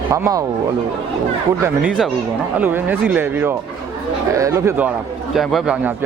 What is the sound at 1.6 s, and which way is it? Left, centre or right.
A man's voice, centre.